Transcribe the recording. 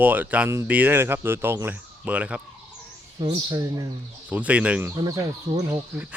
อาจารย์ดีได้เลยครับโดยตรงเลย เบอร์อะไรครับ 041 041 ไม่ใช่06